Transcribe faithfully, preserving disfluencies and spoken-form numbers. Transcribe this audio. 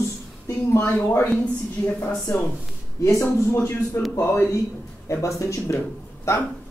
Tem maior índice de refração. E esse é um dos motivos pelo qual ele é bastante branco, tá?